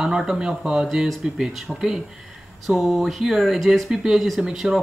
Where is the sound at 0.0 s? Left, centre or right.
Centre.